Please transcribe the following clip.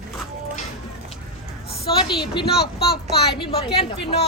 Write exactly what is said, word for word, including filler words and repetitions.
สวัสดีพี่น้องป้องปายมีบอกแค้นพี่น้อง